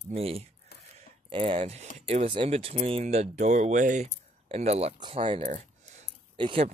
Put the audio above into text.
me, and it was in between the doorway and the recliner. It kept